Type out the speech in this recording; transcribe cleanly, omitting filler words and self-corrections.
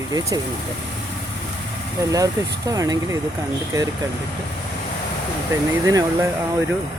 Video ചെയ്യുന്നത്. എല്ലാവർക്കും ഇഷ്ടമാണെങ്കിൽ ഇത് കയറി കണ്ടിട്ട് പിന്നെ ഇതിനുള്ള ആ ഒരു.